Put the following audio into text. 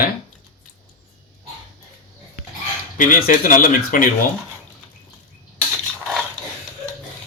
இதையும் சேர்த்து நல்லா மிக்ஸ் பண்ணிடுவோம்.